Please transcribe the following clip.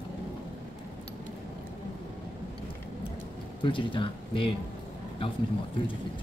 둘 있잖아. 내일 나왔으면 뭐 둘.